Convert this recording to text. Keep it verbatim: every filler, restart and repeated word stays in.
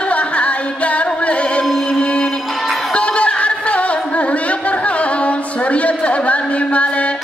Waxay gaar u leeyihiin gogol carfoon, guri qurxoon, suryo tobanimale.